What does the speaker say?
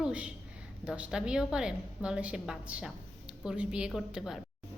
পুরুষ 10টা বিয়েও করে, বলে সে বাদশা, পুরুষ বিয়ে করতে পারবে।